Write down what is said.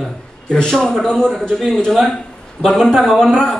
Ki la shong ha ka dohnud ha ka jabieng ka jong nga. Bad mynta nga wanrah.